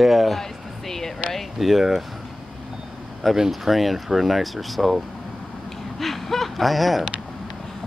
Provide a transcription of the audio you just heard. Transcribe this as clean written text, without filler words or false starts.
Yeah. Eyes to see it, right? Yeah. I've been praying for a nicer soul. I have.